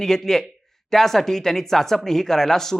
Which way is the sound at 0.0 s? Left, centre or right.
Centre.